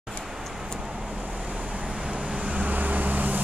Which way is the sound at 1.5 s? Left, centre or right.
Right.